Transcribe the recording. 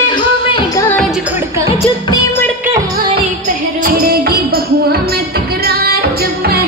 होवेगा आज खुड़का जुत्ती मड़कण वाली पहरू, छिड़ेगी बहुआ में तकरार जब मैं।